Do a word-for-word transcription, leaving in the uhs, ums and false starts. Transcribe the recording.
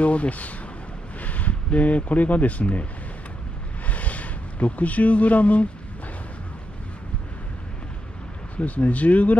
です。で、これがですね、ろくじゅうグラム、そうですね、じゅうグラム。